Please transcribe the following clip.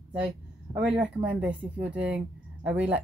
So I really recommend this if you're doing a